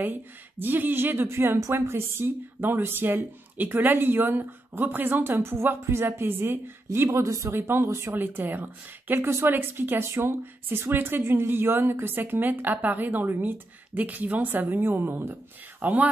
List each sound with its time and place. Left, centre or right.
0.0 s speech: right
7.1 s speech: right